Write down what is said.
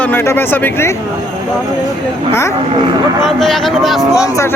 এটা বেচা বিক্রি? হ্যাঁ, 50।